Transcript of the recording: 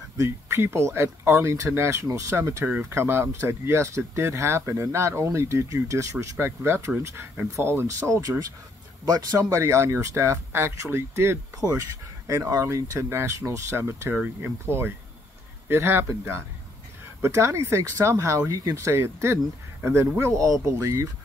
The people at Arlington National Cemetery have come out and said, yes, it did happen. And not only did you disrespect veterans and fallen soldiers, but somebody on your staff actually did push an Arlington National Cemetery employee. It happened, Donnie. But Donnie thinks somehow he can say it didn't, and then we'll all believe.